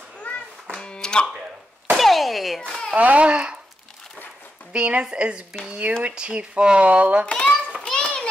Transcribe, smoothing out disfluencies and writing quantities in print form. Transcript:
Mwah. Yay! Oh, Venus is beautiful. Where's Venus?